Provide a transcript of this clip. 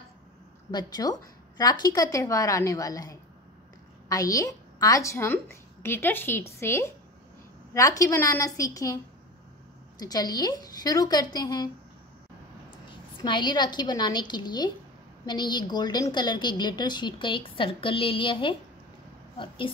बच्चों, राखी का त्यौहार आने वाला है। आइए आज हम ग्लिटर शीट से राखी बनाना सीखें। तो चलिए शुरू करते हैं। स्माइली राखी बनाने के लिए मैंने ये गोल्डन कलर के ग्लिटर शीट का एक सर्कल ले लिया है और इस